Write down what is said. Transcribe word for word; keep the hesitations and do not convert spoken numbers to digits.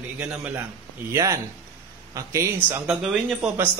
Igana mo lang. Yan. Okay, so ang gagawin niyo po, basta